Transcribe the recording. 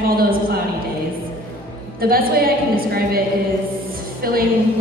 All those cloudy days. The best way I can describe it is feeling